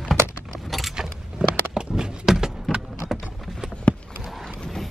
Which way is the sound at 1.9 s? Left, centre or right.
Centre.